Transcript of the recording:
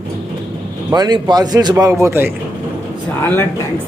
Morning parcels బాగా పోతాయి. చాలా thanks.